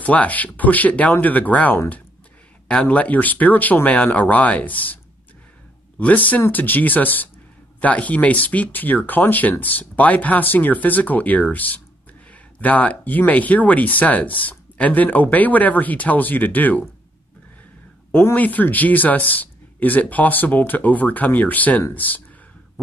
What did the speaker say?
Flesh, push it down to the ground, and let your spiritual man arise. Listen to Jesus that he may speak to your conscience, bypassing your physical ears, that you may hear what he says, and then obey whatever he tells you to do. Only through Jesus is it possible to overcome your sins.